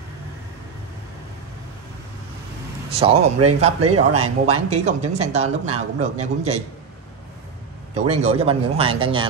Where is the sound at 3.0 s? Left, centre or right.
Centre.